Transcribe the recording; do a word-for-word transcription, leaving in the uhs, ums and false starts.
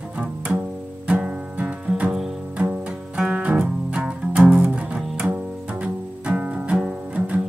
(no speech)